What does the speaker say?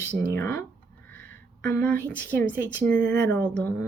Düşünüyor. Ama hiç kimse içinde neler olduğunu